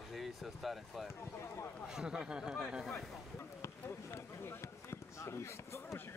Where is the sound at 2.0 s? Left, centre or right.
Centre.